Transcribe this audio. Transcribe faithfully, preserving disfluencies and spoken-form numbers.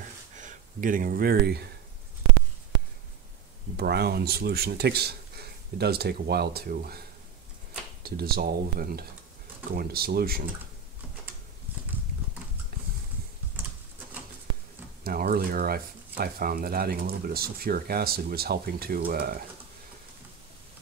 We're getting a very brown solution. It takes, it does take a while to, to dissolve and go into solution. Now earlier I, I found that adding a little bit of sulfuric acid was helping to uh,